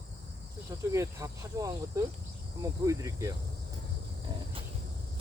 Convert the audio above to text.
지금 저쪽에 다 파종한 것들 한번 보여드릴게요. 예.